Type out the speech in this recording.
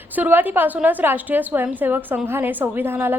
सुरुवातीपासूनच राष्ट्रीय स्वयंसेवक संघाने संविधानाला.